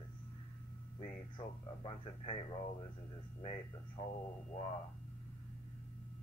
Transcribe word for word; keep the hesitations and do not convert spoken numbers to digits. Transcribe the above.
We took a bunch of paint rollers and just made this whole wall.